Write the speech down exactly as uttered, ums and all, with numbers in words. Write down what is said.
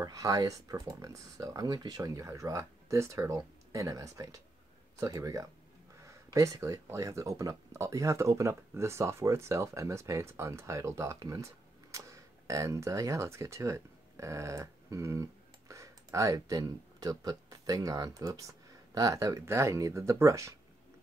Highest performance. So I'm going to be showing you how to draw this turtle in M S Paint. So here we go. Basically, all you have to open up, you have to open up the software itself, M S Paint's Untitled Document, and uh, yeah, let's get to it. Uh, hmm, I didn't put the thing on. Oops. That that that I needed the brush.